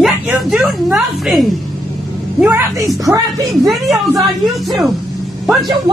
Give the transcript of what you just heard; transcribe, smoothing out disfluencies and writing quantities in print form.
Yet you do nothing. You have these crappy videos on YouTube, but you